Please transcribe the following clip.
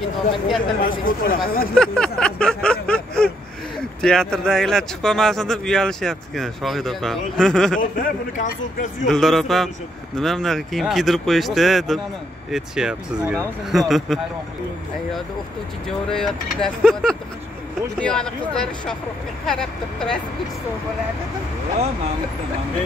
Teatrdagilar chiqib qolmasin deb uyalishyapti ekan Shohida opam. Buni konsolkasi yo'q. Dildor opam nima bunaqa kiyim kiydirib qo'yishdi deb aytishyapti sizga. Ayolda o'qituvchi jo'rayotib dars qilyapti. Dunyoni qizlari Shohruxga qarab turib rasm tushsa bo'ladi. Yo'q, mana.